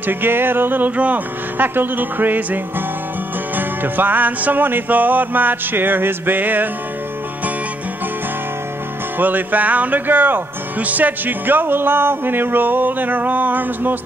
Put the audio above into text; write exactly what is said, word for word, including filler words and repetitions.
To get a little drunk, act a little crazy, to find someone he thought might share his bed. Well, he found a girl who said she'd go along, and he rolled in her arms most.